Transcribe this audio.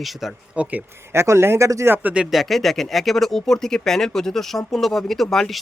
সুতার। ওকে, এখন লেহেঙ্গাটা যদি আপনাদের দেখাই, দেখেন একেবারে উপর থেকে প্যানেল পর্যন্ত সম্পূর্ণভাবে কিন্তু মাল্টি।